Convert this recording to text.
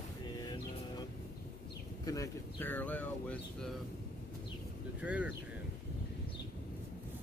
And connect it parallel with the trailer panel.